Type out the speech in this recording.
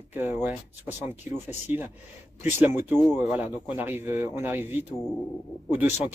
Ouais, 60 kg facile, plus la moto, voilà, donc on arrive vite aux 200.